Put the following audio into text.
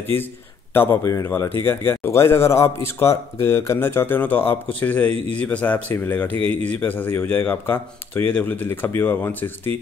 चीज़ top up event वाला, ठीक है। तो गाइस अगर आप इसका करना चाहते हो ना तो आपको सिर्फ ईजी पैसा ऐप से ही मिलेगा, ठीक है, ईजी पैसा से ही हो जाएगा आपका। तो ये देख लीजिए लिखा भी हुआ है 160।